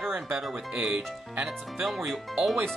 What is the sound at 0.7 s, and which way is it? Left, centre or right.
Speech, centre.